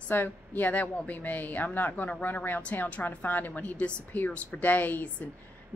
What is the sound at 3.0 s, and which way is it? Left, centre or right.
Speech, left.